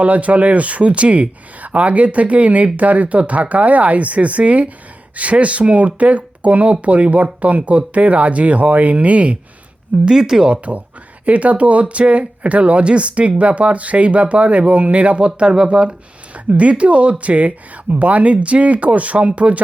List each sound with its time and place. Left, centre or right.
0.0 s speech: right
10.1 s speech: centre
10.5 s speech: right